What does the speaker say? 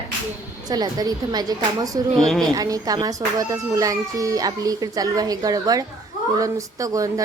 चला तर इथं माझे कामं सुरू होते आणि कामासोबतच मुलांची आपली इकडे चालू आहे गडबड. मुलं नुसतं गोंधळ.